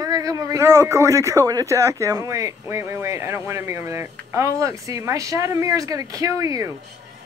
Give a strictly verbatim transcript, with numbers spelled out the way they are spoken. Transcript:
We're gonna come over here. They're all going to go and attack him. Oh, wait, wait, wait, wait. I don't want to be over there. Oh, look, see, my Shadowmere is gonna kill you.